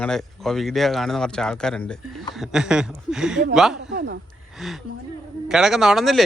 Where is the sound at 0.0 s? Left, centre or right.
Centre.